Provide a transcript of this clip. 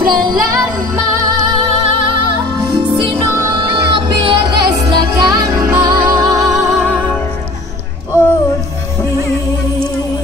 El alma, si no pierdes la calma, por fin.